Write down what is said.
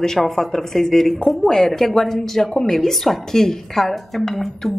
Deixar uma foto pra vocês verem como era, que agora a gente já comeu. Isso aqui, cara, é muito